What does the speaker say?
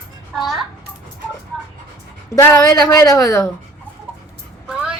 দাঁড়াও, এই দেখো, এই দেখো, এই দেখো।